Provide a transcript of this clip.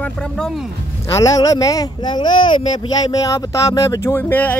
បាន 5 ដុំ។ ឡើងเลยแม่ ឡើងเลย แม่ผู้ใหญ่ แม่ อบต. แม่ผู้ช่วย แม่អ